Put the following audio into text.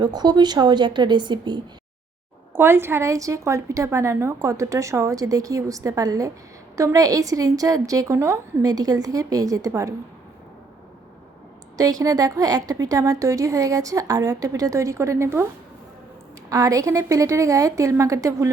খুবই সহজ একটা রেসিপি। কল ছাড়াই যে কলপিঠা বানানো কতটা সহজ দেখিয়ে বুঝতে পারলে। তোমরা এই সিরিঞ্জটা যে কোনো মেডিকেল থেকে পেয়ে যেতে পারো। তো এখানে দেখো একটা পিঠা আমার তৈরি হয়ে গেছে, আরও একটা পিঠা তৈরি করে নেব। আর এখানে প্লেটের গায়ে তেল মাখাতে ভুল।